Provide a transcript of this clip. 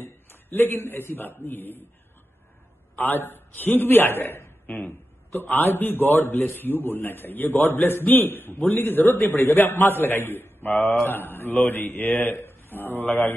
लेकिन ऐसी बात नहीं है, आज छींक भी आ जाए तो आज भी God bless you बोलना चाहिए, God bless me बोलने की जरूरत नहीं पड़ेगी। अभी आप मास्क लगाइए। लो जी, ये लगा।